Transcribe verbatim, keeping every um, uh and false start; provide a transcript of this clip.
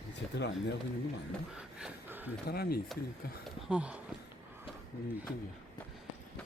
제대로 안내하고 있는 거 맞나? 근데 사람이 있으니까. 어. 우리 이쪽이야.